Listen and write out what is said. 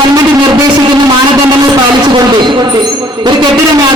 Government നിർദ്ദേശിക്കുന്ന മാനദണ്ഡങ്ങൾ പാലിച്ചുകൊണ്ട് ഒരു കെട്ടിടം.